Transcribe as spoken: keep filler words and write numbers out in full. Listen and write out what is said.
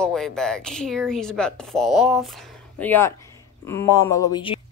All the way back here, he's about to fall off. We got Mama Luigi.